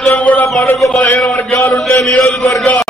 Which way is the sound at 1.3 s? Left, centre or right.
Left.